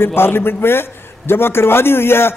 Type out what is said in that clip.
Parliament में जमा करवा दी हुई है।